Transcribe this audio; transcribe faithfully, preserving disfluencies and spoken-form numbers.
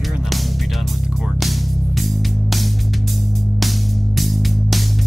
Here, and then I will be done with the quartz.